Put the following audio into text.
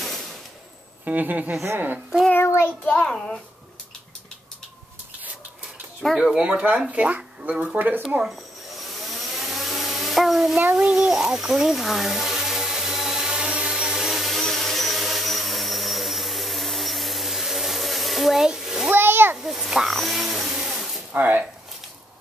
We're right there. Should we do it one more time? Okay, Yeah. We'll record it some more. Oh, now we need a green part. Way, way up the sky. All right.